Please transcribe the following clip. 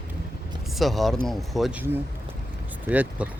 Все гарно, оходжено. Стоять парковки.